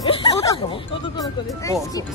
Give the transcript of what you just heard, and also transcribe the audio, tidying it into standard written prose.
男の子です。